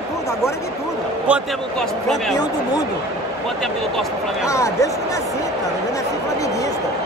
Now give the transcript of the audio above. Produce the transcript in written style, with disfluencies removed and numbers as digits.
Tudo, agora de tudo. Quanto tempo tu torce pro Flamengo? Campeão do mundo. Quanto tempo tu torce pro Flamengo? Ah, desde que eu nasci, cara. Eu já nasci flamenguista.